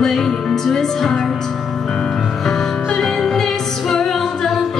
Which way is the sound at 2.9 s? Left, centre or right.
Centre.